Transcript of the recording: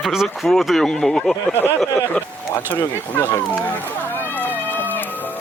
벌써 구워도 욕먹어. 한철이 형이 겁나 잘 굽네.